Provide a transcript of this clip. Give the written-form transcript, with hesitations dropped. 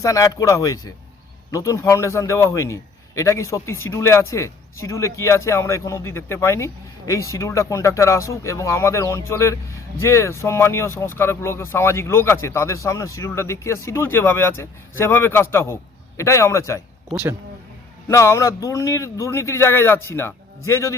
Add করা হয়েছে, নতুন ফাউন্ডেশন দেওয়া হয়নি। এটা কি সত্যি শিডিউলে আছে? শিডিউলে কি আছে আমরা এখন অবধি দেখতে পাইনি। এই শিডিউলটা কন্ট্রাক্টর আসুক এবং আমাদের অঞ্চলের যে সম্মানীয় সংস্কারক লোক, সামাজিক লোক আছে, তাদের সামনে শিডিউলটা দেখিয়ে শিডিউল যেভাবে আছে সেভাবে কাজটা হোক, এটাই আমরা চাই। করছেন? না, আমরা দুর্নীতির জায়গায় যাচ্ছি না। যে যদি